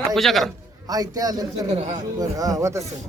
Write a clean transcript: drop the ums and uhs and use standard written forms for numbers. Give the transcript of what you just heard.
पूजा करा. हा, इथे आले तर हा, बरं, हा, होत असेल.